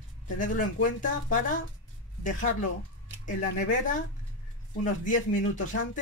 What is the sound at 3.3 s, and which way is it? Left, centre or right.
Speech, left.